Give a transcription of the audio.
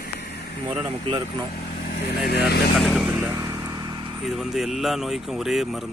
முறை நமக்குள்ளே இருக்கணும். ஏன்னா இதை யாருமே கண்டுக்கிறது இல்லை. இது வந்து எல்லா நோய்க்கும் ஒரே மருந்து.